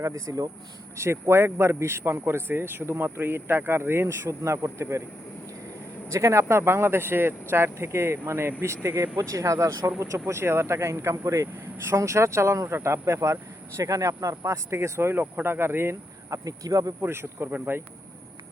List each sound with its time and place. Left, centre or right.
0.0 s speech: right
0.9 s speech: right
6.1 s speech: right
16.3 s speech: right
17.0 s speech: right